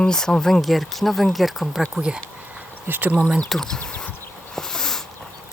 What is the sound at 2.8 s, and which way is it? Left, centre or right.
Speech, right.